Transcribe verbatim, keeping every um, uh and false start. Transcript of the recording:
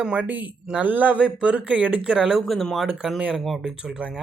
மடி நல்லாவே பெருக்க எடுக்கிற அளவுக்கு இந்த மாடு கண்ணு இறங்கும் அப்படின்னு சொல்கிறாங்க.